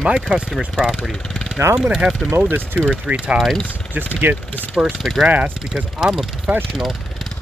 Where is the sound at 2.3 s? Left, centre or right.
Right.